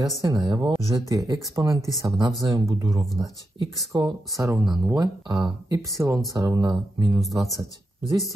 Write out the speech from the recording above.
Jasne najavo, že tie exponenty sa navzájom budú rovnať. X sa rovná 0 a y sa rovná minus 20. Zistili